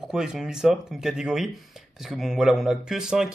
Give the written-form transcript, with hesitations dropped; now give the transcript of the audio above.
Pourquoi ils ont mis ça comme catégorie? Parce que bon, voilà, on a que 5.